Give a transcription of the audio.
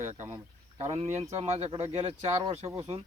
या कामामध्ये, कारण यांचा माझ्याकडं गेल्या 4 वर्षापासून.